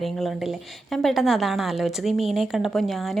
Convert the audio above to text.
കാര്യങ്ങളുണ്ടല്ലേ. ഞാൻ പെട്ടെന്ന് അതാണ് ആലോചിച്ചത്. ഈ മീനെ കണ്ടപ്പോൾ ഞാനും.